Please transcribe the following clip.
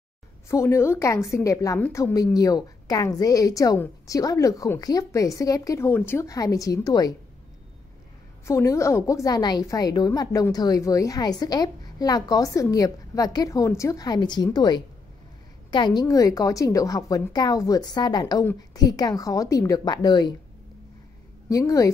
Phụ nữ càng xinh đẹp lắm, thông minh nhiều, càng dễ ế chồng, chịu áp lực khủng khiếp về sức ép kết hôn trước 29 tuổi. Phụ nữ ở quốc gia này phải đối mặt đồng thời với hai sức ép là có sự nghiệp và kết hôn trước 29 tuổi. Càng những người có trình độ học vấn cao vượt xa đàn ông thì càng khó tìm được bạn đời. Những người